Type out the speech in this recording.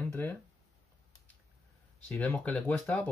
Entre. Si vemos que le cuesta, pues